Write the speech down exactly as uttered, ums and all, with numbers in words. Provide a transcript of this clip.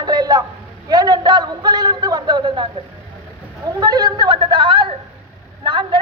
எல்லாம். ஏனென்றால் உங்களிலிருந்து வந்தவர்கள் நாங்கள். உங்களிலிருந்து வந்ததால் நாங்கள்.